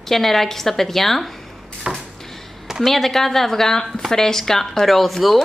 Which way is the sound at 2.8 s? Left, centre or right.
Centre.